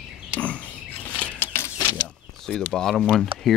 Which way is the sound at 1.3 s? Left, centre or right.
Left.